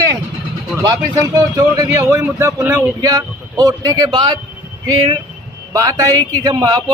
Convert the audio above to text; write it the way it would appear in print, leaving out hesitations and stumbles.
वापस हमको छोड़ कर दिया, वही मुद्दा पुनः उठ गया। और उठने के बाद फिर बात आई कि जब महापौर।